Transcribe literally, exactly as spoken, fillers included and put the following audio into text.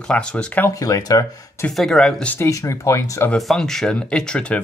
ClassWiz calculator to figure out the stationary points of a function iteratively.